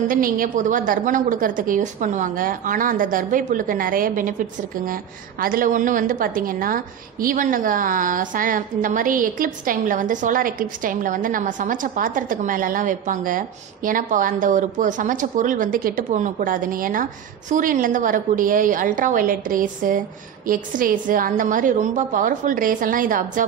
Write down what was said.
வந்து நீங்கள் பொதுவாக தர்ப்பணம் கொடுக்கறதுக்கு யூஸ் பண்ணுவாங்க. ஆனால் அந்த தர்பை புல்லுக்கு நிறைய பெனிஃபிட்ஸ் இருக்குங்க. அதில் ஒன்று வந்து பார்த்திங்கன்னா, ஈவன் இந்த மாதிரி எக்லிப்ஸ் டைமில் வந்து, சோலார் எக்லிப்ஸ் டைமில் வந்து நம்ம சமைச்ச பாத்திரத்துக்கு மேலெல்லாம் வைப்பாங்க. ஏன்னா இப்போ அந்த ஒரு சமைச்ச பொருள் வந்து கெட்டு போகக்கூடாதுன்னு. ஏன்னா சூரியன்லேருந்து வரக்கூடிய ultra violet race, எக்ஸ்ரேஸு, அந்த மாதிரி ரொம்ப பவர்ஃபுல் ரேஸ் எல்லாம் இதை அப்சர்வ்.